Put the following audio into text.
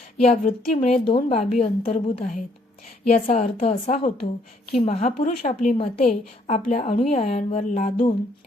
या वृत्तीमुळे दोन बाबी अंतर्भूत आहेत. याचा अर्थ असा होतो की महापुरुष आपली मते आपल्या अनुयायांवर लादून.